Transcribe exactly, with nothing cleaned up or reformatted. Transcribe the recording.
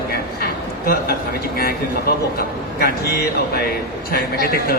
เงี้ย ค่ะ ก็อาจจะทำให้กินง่ายขึ้น แล้วก็บวกกับการที่เอาไปใช้ magnetic.